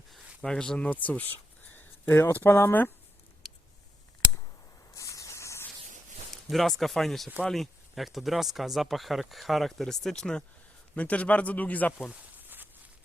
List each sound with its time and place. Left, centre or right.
0.4 s speech: centre
0.8 s speech: left
4.9 s a sound: left
6.3 s speech: centre
10.9 s speech: left